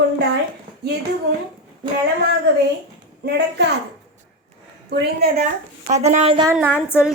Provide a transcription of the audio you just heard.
கொண்டால் எதுவும் நலமாகவே நடக்காது. புரிந்ததா? அதனால்தான் நான்.